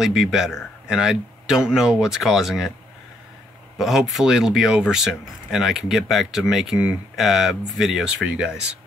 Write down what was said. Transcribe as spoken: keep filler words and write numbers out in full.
Be better, and I don't know what's causing it, but hopefully it'll be over soon and I can get back to making uh, videos for you guys.